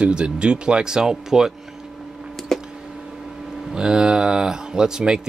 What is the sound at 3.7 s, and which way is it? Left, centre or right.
Speech, right.